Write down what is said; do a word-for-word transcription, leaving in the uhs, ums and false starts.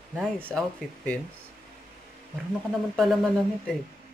Nice outfit, Vince. Marunong ka naman pala manamit eh.